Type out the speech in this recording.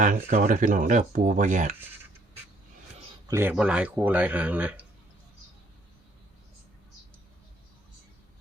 างเก่าได้อพี่น้องเด้อปูบ่แยก เรียกบ่หลายคู่หลายหางนะ